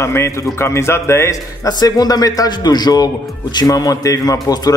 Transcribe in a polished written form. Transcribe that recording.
Do camisa 10 na segunda metade do jogo. O Timão manteve uma postura